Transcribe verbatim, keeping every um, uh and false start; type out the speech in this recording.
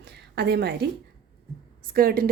അതേമാതിരി സ്കേർട്ടിന്റെ.